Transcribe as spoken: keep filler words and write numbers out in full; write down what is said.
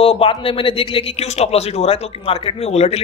बाद में मैंने देख लिया कि क्यों stop loss hit हो रहा है, तो मार्केट में वोलेटिलिटी।